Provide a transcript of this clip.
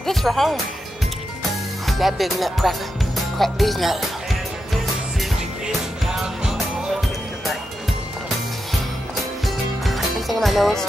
This for home. That big nutcracker. Crack these nuts. I'm thinking my nose.